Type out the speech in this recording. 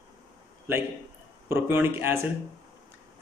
like propionic acid.